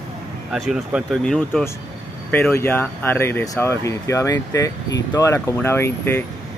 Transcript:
Hace unos cuantos minutos, pero ya ha regresado definitivamente y toda la Comuna 20.